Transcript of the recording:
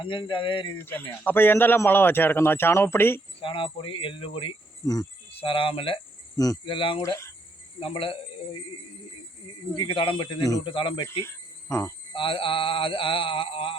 മഞ്ഞളിന്റെ അതേ രീതിയിൽ തന്നെയാണ്. അപ്പോൾ എന്തെല്ലാം വളമാണ് ചേർക്കുന്നത്? ചാണകപ്പൊടി, ചാണകപ്പൊടി, എല്ലുപൊടി, സറാമല, ഇതെല്ലാം കൂടെ നമ്മൾ ഇഞ്ചിക്ക് തടം വെട്ടുന്നതിന് കൂട്ട് തടം വെട്ടി.